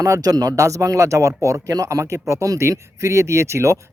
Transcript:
আনার জন্য ডাচ বাংলা যাওয়ার পর কেন আমাকে প্রথম দিন ফিরিয়ে দিয়েছিল?